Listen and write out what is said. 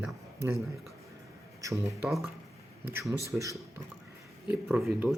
Да, не знаю як. Чому так? Чомусь вийшло так. І провідочок.